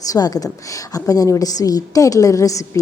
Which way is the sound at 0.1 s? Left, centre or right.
Left.